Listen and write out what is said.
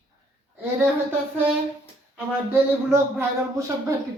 এটা হইতাছে আমার daily blog viral Musad ভাই।